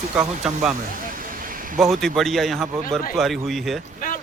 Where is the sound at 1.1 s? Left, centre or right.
Right.